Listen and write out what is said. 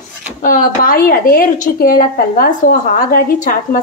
ಬಾಯಿ ಅದೇ ರುಚಿ ಕೇಳತ್ತಲ್ವಾ, ಸೊ ಹಾಗಾಗಿ ಚಾಟ್.